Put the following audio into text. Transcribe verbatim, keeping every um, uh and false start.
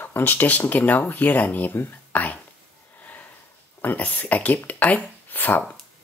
Und stechen genau hier daneben ein. Und es ergibt ein V.